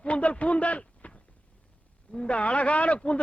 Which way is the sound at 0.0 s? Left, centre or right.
Left.